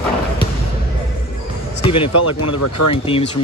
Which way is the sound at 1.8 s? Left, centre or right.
Centre.